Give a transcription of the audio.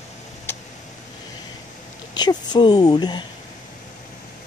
Get your food.